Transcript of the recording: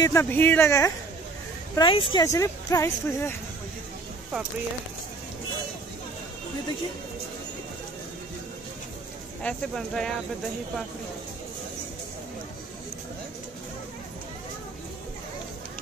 इतना भीड़ लगा है। प्राइस क्या है? चलिए प्राइस पूछ रहे हैं। पापड़ी है, ये देखिए ऐसे बन रहा है यहाँ पे दही पापड़ी।